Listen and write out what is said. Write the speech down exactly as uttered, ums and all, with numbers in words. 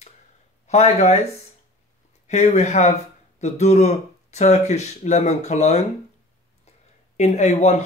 Hi guys, here we have the Duru Turkish Lemon Cologne in a one.